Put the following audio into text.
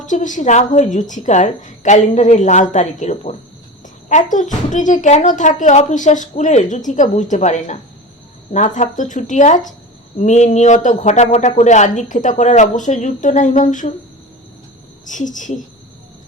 সবচেয়ে বেশি রাগ হয় যুথিকার ক্যালেন্ডারের লাল তারিখের ওপর। এত ছুটি যে কেন থাকে অফিস আর স্কুলের, যুথিকা বুঝতে পারে না। না থাকতো ছুটি আজ, মেয়ে নিয়ে অত ঘটাফটা করে আদিক্ষেতা করার অবসর জুটত না হিমাংশুর। ছি ছি।